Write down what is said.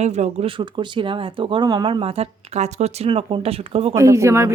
আমি ব্লগগুলো শ্যুট করছিলাম, এত গরম আমার মাথা কাজ করছিল না কোনটা শ্যুট করবো কোনটা। এই যে আমার।